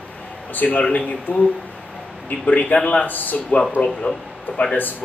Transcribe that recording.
Machine learning itu diberikanlah sebuah problem kepada sebuah